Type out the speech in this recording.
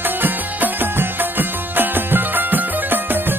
(no speech)